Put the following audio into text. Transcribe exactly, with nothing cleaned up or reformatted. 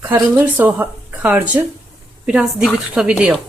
Karılırsa o harcı biraz dibi tutabiliyor.